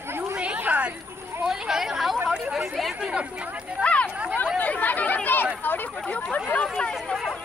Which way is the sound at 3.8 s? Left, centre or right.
Left.